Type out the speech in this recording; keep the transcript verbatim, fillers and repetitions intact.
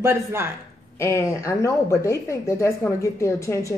But it's not. And I know, but they think that that's gonna get their attention.